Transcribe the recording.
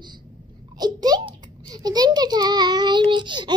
I think that I.